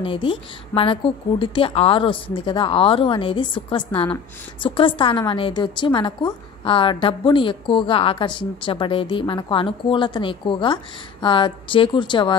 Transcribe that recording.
అనేది మనకు కూడితే 6 వస్తుంది కదా. 6 అనేది శుక్రస్థానం. శుక్రస్థానం అనేది వచ్చి మనకు డబ్బుని ఎక్కువగా ఆకర్షించబడేది, మనకు అనుకూలతను ఎక్కువగా చేకూర్చేవారు.